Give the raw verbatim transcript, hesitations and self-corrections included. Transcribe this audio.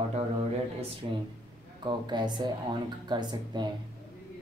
Auto rotate screen को कैसे on कर सकते हैं।